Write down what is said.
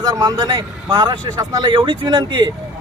मानधन आहे. महाराष्ट्र शासनाला एवढीच विनंती आहे.